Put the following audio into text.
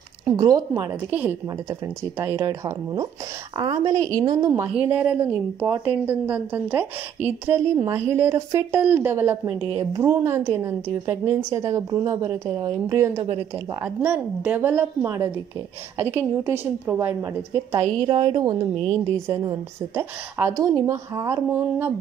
Growth ಮಾಡೋದಕ್ಕೆ help ಮಾಡುತ್ತೆ friends ಈ ಥೈರಾಯ್ಡ್ ಹಾರ್ಮೋನು. ಆಮೇಲೆ ಇನ್ನೊಂದು ಮಹಿಳೆಯರಲ್ಲಿ ಒಂದು ಇಂಪಾರ್ಟೆಂಟ್ ಅಂತಂದರೆ ಇದರಲ್ಲಿ ಮಹಿಳೆಯರ ಫಿಟಲ್ ಡೆವಲಪ್ಮೆಂಟಿಗೆ, ಭ್ರೂಣ ಅಂತ ಏನಂತೀವಿ, ಪ್ರೆಗ್ನೆನ್ಸಿ ಆದಾಗ ಭ್ರೂಣ ಬರುತ್ತೆ ಅಲ್ವಾ, ಎಂಬ್ರಿಯೋ ಅಂತ ಬರುತ್ತೆ ಅಲ್ವಾ, ಅದನ್ನ ಡೆವಲಪ್ ಮಾಡೋದಕ್ಕೆ, ಅದಕ್ಕೆ ನ್ಯೂಟ್ರಿಷನ್ ಪ್ರೊವೈಡ್ ಮಾಡೋದಕ್ಕೆ ಥೈರಾಯ್ಡು ಒಂದು ಮೇಯ್ನ್ ರೀಸನು ಅನಿಸುತ್ತೆ. ಅದು ನಿಮ್ಮ ಹಾರ್ಮೋನ್ನ.